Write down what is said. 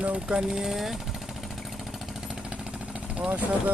নৌকা নিয়ে অসাধারণ।